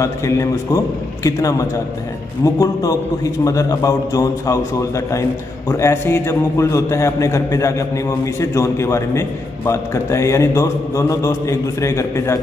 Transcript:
साथ खेलने में उसको कितना मजा आता है। Mukul talk to his mother about John's house all the time. और ऐसे ही जब मुकुल होता है अपने घर पे जाके अपनी मम्मी से जॉन के बारे में बात करता है, यानी दोनों दोस्त एक दूसरे के घर पे जाके।